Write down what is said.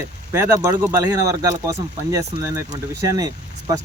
పేద బడుగు బలహీన వర్గాల కోసం పనిచేస్తుంది అనేటువంటి విషయాన్ని స్పష్టంగా.